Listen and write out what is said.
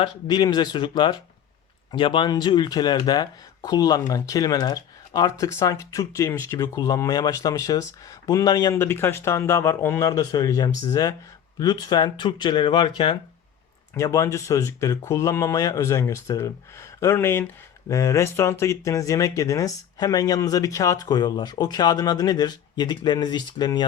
Dilimize çocuklar, yabancı ülkelerde kullanılan kelimeler artık sanki Türkçeymiş gibi kullanmaya başlamışız. Bunların yanında birkaç tane daha var. Onları da söyleyeceğim size. Lütfen Türkçeleri varken yabancı sözcükleri kullanmamaya özen gösterelim. Örneğin restoranta gittiniz, yemek yediniz. Hemen yanınıza bir kağıt koyuyorlar. O kağıdın adı nedir? Yediklerinizi içtiklerini.